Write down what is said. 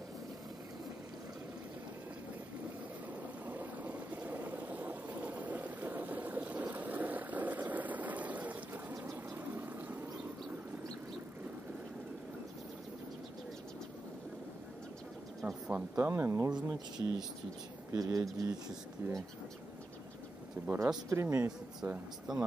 А фонтаны нужно чистить периодически. Хотя бы раз в 3 месяца.